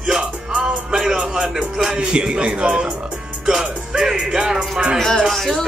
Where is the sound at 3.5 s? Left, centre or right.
Centre.